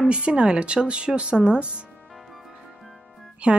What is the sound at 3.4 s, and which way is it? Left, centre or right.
Speech, right.